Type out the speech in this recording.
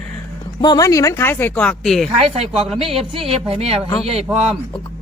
บอกมานี่มันขายใส่กรอกติ ขายใส่กรอกแล้วมี FC F ให้แม่ให้เย่พร้อม